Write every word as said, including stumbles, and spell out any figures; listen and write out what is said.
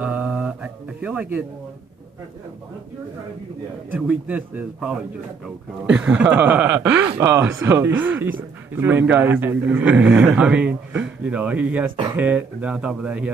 Uh, I, I feel like it. The weakness is probably just Goku. Oh, so he's, he's, he's the main guy is the weakness. I mean, you know, he has to hit, and then on top of that, he has.